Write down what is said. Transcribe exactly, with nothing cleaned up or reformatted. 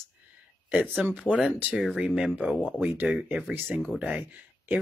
It's important to remember what we do every single day.